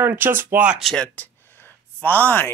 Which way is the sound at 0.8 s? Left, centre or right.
Centre.